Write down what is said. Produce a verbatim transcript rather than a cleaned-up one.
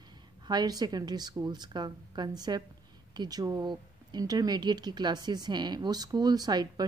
Higher secondary schools का concept कि जो इंटरमीडिएट की क्लासेस हैं, वो स्कूल साइट पर।